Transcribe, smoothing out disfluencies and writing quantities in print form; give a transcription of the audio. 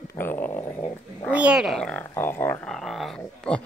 Weirder.